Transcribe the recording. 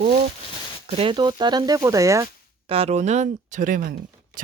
그래도 다른 데보다 예약가로는 저렴한.